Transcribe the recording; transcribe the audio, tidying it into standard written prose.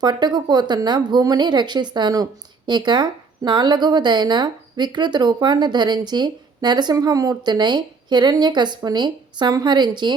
పట్టుకుపోతున్న భూమిని రక్షిస్తాను. ఇక నాలుగవదైన వికృత రూపాన్ని ధరించి నరసింహమూర్తినై హిరణ్యకశిపుని సంహరించి.